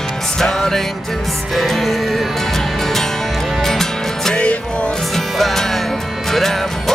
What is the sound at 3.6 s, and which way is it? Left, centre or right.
Music, centre.